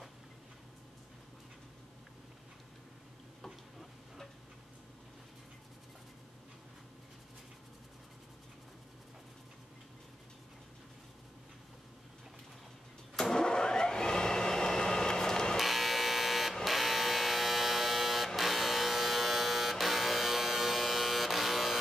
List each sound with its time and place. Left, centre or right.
13.1 s vehicle: centre
15.5 s a sound: centre
16.6 s electric shaver: centre